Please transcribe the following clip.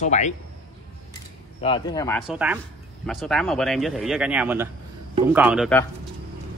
Số 7. Rồi tiếp theo mã số 8. Mã số 8 mà bên em giới thiệu với cả nhà mình cũng còn được.